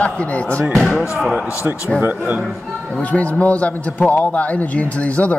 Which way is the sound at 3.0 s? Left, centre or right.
Left.